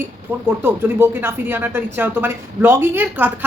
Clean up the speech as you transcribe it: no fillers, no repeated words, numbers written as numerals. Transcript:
Phone করতো যদি বউকে না ফিরিয়ে আনার তার ইচ্ছা হতো? মানে ব্লগিং এর।